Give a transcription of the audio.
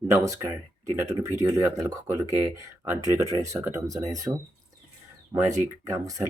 নমস্কাৰ, এটি নতুন ভিডিঅ' লৈ আপোনালোক সকলোকে আন্তৰিকতাৰে স্বাগতম জনাইছোঁ। মই আজি গামোচা।